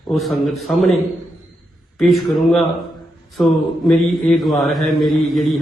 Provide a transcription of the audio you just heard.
اوہ سنگت سامنے پیش کروں گا۔ سو میری ایہہ گہار ہے، میری جیہڑی۔